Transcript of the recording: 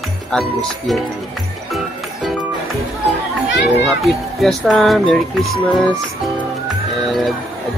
atmosphere karon. So happy Fiesta, Merry Christmas, and